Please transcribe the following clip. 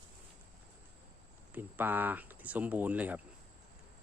เป็นป่าที่สมบูรณ์เลยครับ